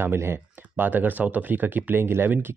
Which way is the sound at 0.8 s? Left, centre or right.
Right.